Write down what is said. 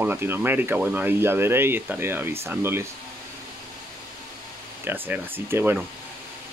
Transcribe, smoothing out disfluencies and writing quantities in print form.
Latinoamérica. Bueno, ahí ya veré y estaré avisándoles qué hacer. Así que bueno.